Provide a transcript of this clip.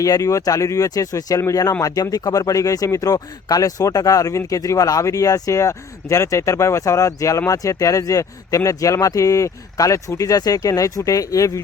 તૈયારીઓ ચાલી રહ્યો છે. સોશિયલ મીડિયાના માધ્યમથી ખબર પડી ગઈ છે મિત્રો, કાલે 100% અરવિંદ કેજરીવાલ આવી રહ્યા છે. જ્યારે ચૈતરભાઈ વસાવા જેલમાં છે ત્યારે જ તેમને જેલમાંથી કાલે છૂટી જશે કે નહીં છૂટે એ.